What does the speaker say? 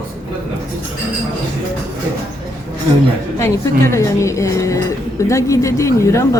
Öyle. Yani pekala yani unagi dediğin Yunan.